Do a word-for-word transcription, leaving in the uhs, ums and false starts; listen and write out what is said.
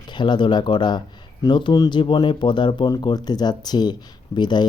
খেলাধুলা করা। নতুন জীবনে পদার্পণ করতে যাচ্ছি। বিদায়।